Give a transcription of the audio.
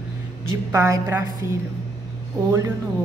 De pai para filho, olho no